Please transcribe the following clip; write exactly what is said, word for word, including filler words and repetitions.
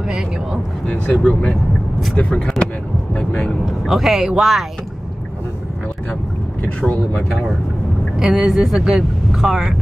Manual. I didn't say real man. It's a different kind of manual, like manual. Okay, why? I don't know. I like to have control of my power. And is this a good car?